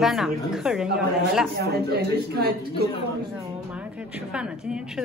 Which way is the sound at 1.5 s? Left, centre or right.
Right.